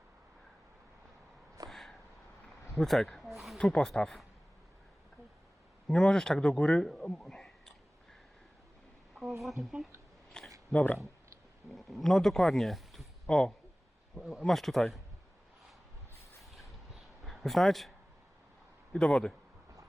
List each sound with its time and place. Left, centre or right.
1.7 s a sound: centre
2.7 s snake: centre
3.6 s speech: centre
5.9 s speech: centre
10.4 s a sound: centre
10.7 s speech: centre
11.7 s speech: centre
16.4 s a sound: centre
18.9 s speech: centre